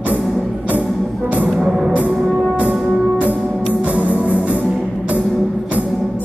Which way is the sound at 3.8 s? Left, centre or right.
Right.